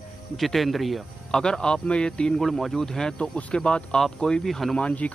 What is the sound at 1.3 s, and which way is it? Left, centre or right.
Speech, centre.